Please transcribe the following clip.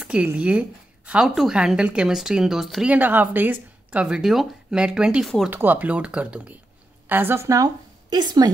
के लिए how to handle chemistry in those 3.5 days का वीडियो मैं 24th को अपलोड कर दूंगी। As of now इस महीने।